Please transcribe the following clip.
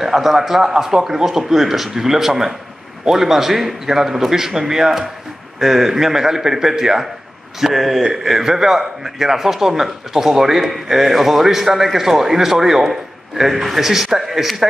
Αντανακλά αυτό ακριβώς το οποίο είπες, ότι δουλέψαμε όλοι μαζί για να αντιμετωπίσουμε μια μεγάλη περιπέτεια. Και βέβαια, για να έρθω στο Θοδωρή, ο Θοδωρής ήταν και είναι στο Ρίο. Εσείς τα